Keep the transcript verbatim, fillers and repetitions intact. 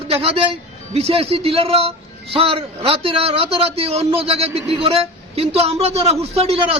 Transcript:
দেখা দেয় বিসিআইসি ডিলাররা সার রাতে রাতারাতি অন্য জায়গায় বিক্রি করে, কিন্তু আমরা যারা খুচরা ডিলার।